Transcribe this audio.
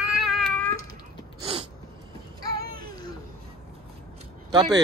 Kanpe.